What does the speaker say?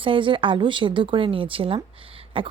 সাইজের আলু সেদ্ধ করে নিয়েছিলাম। এখন।